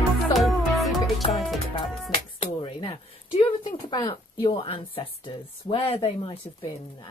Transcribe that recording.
So super excited about this next story. Now, do you ever think about your ancestors, where they might have been?